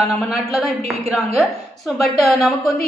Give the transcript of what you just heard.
நம்ம நாட்டில் தான் இப்படி விற்கிறாங்க. ஸோ பட் நமக்கு வந்து